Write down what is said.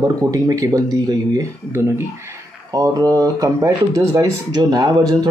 Rubber coating में cable दी गई हुई है दोनों की। और compare to this guys, जो नया वर्जन।